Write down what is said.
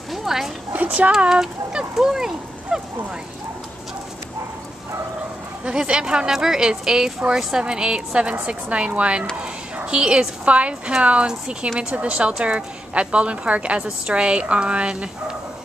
Boy. Good job. Good boy. Good boy. So his impound number is A4787691. He is 5 pounds. He came into the shelter at Baldwin Park as a stray on